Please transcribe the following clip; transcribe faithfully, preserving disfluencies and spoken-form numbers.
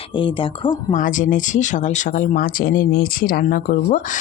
এই দেখো মাছ এনেছি, সকাল সকাল মাছ এনে নিয়েছি, রান্না করব।